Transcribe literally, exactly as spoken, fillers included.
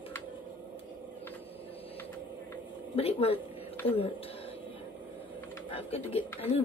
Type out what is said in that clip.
But it won't. It won't. Yeah. I've got to get, I need